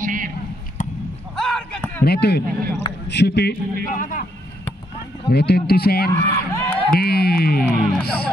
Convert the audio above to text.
Ratan Supi, Ratan Tushar miss.